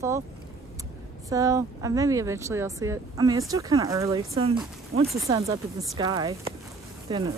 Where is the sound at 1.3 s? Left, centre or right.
Centre.